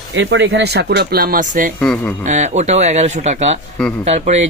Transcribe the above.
এরপরে এখানে sakura plum আছে, ওটাও 1100 টাকা। তারপরে এই